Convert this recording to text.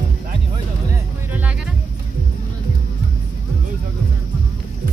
कुहिरो लागेर।